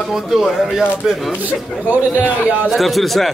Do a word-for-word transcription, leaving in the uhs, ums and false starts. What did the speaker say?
Gonna do it. Handle y'all business. Hold it down, y'all. Step to the side.